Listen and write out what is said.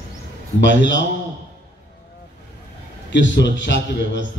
महिलाओं की सुरक्षा की व्यवस्था।